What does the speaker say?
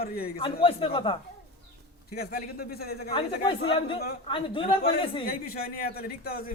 আমি কইছি তো কথা। ঠিক আছে, তাহলে কিন্তু বিচার এই জায়গায় আমি তো কইছি, আমি দুইবার কই গেছি। এই বিষয় নিয়ে তাহলে রিক্তা।